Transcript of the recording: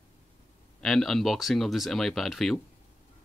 and unboxing of this Mi Pad for you.